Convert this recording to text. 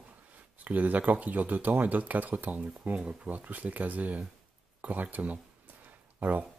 Parce qu'il y a des accords qui durent 2 temps et d'autres 4 temps. Du coup, on va pouvoir tous les caser correctement. Alors,